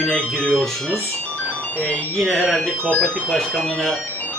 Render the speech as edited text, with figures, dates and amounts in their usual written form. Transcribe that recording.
Giriyorsunuz. Yine herhalde kooperatif başkanlığına.